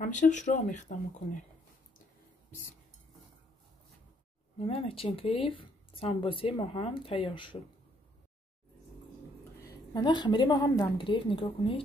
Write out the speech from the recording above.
Ҳамеша хушрӯ омехта мекунем. Мана начинкаи самбӯсаи мо ҳам тайёр шуд. Мана хамири мо ҳам дам гирифт. Нигоҳ кунед.